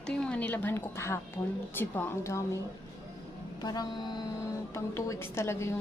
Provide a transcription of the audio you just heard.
Ito yung mga nilabhan ko kahapon. Diba, ang dami. Parang pang 2 weeks talaga yung